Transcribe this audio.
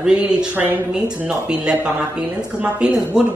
Really trained me to not be led by my feelings, because my feelings would